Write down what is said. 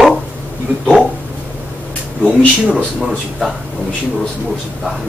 이것도 용신으로 써먹을 수 있다. 용신으로 써먹을 수 있다.